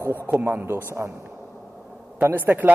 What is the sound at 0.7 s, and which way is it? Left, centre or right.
Speech, right.